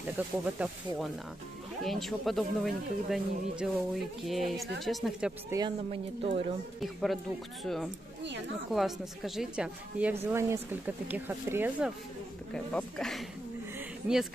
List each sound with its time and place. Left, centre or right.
0.2 s speech: centre
1.8 s speech: centre
5.5 s speech: right
6.8 s speech: centre
12.5 s speech: centre
13.7 s a sound: centre